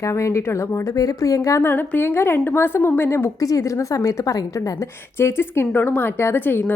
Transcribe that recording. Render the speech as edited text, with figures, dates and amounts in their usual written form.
വേണ്ടിയിട്ടുള്ളത്. മോളുടെ പേര് പ്രിയങ്ക എന്നാണ്. പ്രിയങ്ക 2 മാസം മുമ്പ് എന്നെ ബുക്ക് ചെയ്തിരുന്ന സമയത്ത് പറഞ്ഞിട്ടുണ്ടായിരുന്നു, ചേച്ചി സ്കിൻ ടോൺ മാറ്റാതെ ചെയ്യുന്നത്.